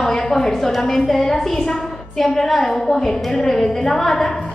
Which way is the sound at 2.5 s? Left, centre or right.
Centre.